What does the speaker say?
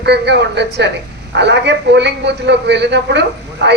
సుఖంగా ఉండొచ్చని. అలాగే పోలింగ్ బూత్ లోకి వెళ్ళినప్పుడు ఆ